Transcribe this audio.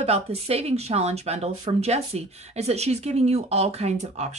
About the Savings Challenge bundle from Jessie is that she's giving you all kinds of options.